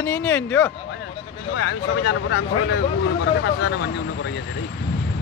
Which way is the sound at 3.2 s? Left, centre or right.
Left.